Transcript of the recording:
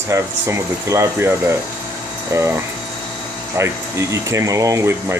Have some of the tilapia that it came along with my